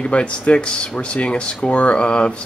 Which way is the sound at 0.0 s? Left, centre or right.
Left.